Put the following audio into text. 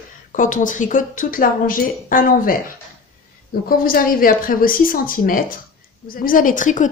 quand on tricote toute la rangée à l'envers. Donc quand vous arrivez après vos 6 cm, vous allez tricoter.